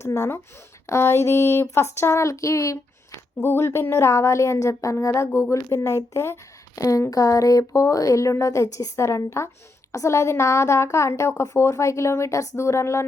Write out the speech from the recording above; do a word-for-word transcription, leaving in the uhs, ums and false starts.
ఇది ఫస్ట్ ఛానల్కి Google pin రావాలి అని చెప్పాను కదా, గూగుల్ పిన్ అయితే ఇంకా రేపో ఎల్లుండో తెచ్చిస్తారంట. అసలు అది నా దాకా అంటే ఒక four five kilometres దూరంలోనే.